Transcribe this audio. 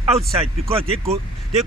Outside because they go.